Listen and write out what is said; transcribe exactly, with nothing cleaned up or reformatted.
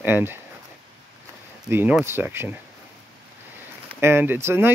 And the north section. And it's a nice